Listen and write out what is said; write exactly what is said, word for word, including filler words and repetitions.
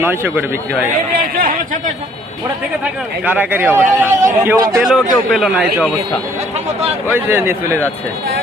নয়শো করে বিক্রি হয়ে গেল। কারাকারি অবস্থা, কেউ পেলো কেউ পেলো না, এই যে অবস্থা। ওই যে নিয়ে চলে যাচ্ছে।